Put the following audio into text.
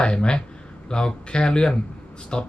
เห็นไหม เราแค่เลื่อน stop.